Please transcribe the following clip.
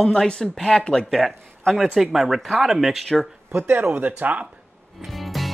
Nice and packed like that. I'm going to take my ricotta mixture, put that over the top.